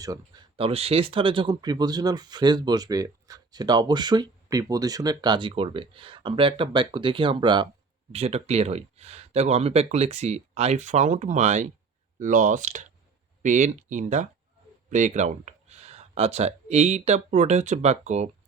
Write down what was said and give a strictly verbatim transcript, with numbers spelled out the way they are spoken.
তাহলে সেই স্থানে যখন প্রিপোজিশনাল ফ্রেজ বসবে, সেটা অবশ্যই প্রিপোজিশনের কাজই করবে। আমরা একটা বাক্য দেখে আমরা বিষয়টা ক্লিয়ার হই। দেখো, আমি বাক্য লিখছি, "I found my lost pen in the playground." আচ্ছা, এইটা পুরোটা হচ্ছে বাক্য।